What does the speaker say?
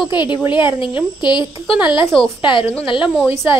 ഒക്കെ അടിപൊളിയായിരുന്നെങ്കിലും കേക്കൊക്കെ നല്ല സോഫ്റ്റ് ആയിരുന്നു, നല്ല മോയ്സ്.